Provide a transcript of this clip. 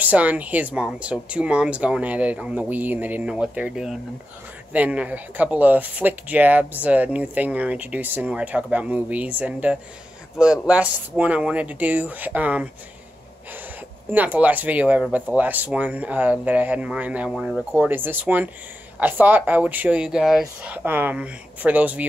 Son, his mom. So two moms going at it on the Wii, and they didn't know what they're doing. And then a couple of Flick Jabz, a new thing I'm introducing where I talk about movies. And the last one I wanted to do, not the last video ever, but the last one that I had in mind that I wanted to record is this one. I thought I would show you guys, for those of you